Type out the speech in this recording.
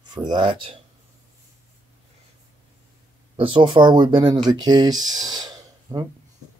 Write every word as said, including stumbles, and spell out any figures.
for that. But so far we've been into the case. Oh.